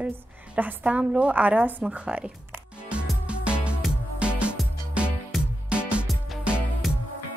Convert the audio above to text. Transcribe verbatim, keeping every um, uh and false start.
رح استعمله على راس منخاري.